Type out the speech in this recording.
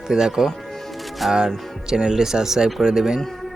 থাকো আর চ্যানেলটি সাবস্ক্রাইব করে দেবেন।